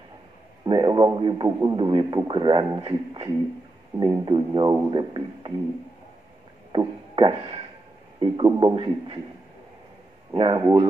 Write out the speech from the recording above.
Nek wong ibu duwe pugeran siji ning donya urip iki, tugas iku mung siji, ngawula.